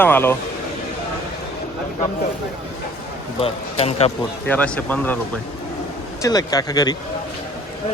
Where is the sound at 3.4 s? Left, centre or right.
Left.